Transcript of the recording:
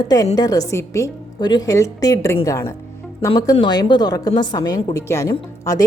ഇന്നത്തെ എന്റെ റെസിപ്പി ഒരു ഹെൽത്തി ഡ്രിങ്കാണ്. നമുക്ക് നൊയമ്പ് തുറക്കുന്ന സമയം കുടിക്കാനും അതേ.